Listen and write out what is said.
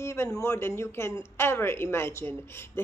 Even more than you can ever imagine. The